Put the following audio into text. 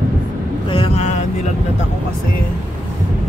Kaya nga nilagnat ako kasi.